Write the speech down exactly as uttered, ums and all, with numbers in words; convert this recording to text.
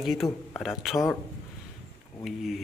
Gitu, ada Thor. Wih.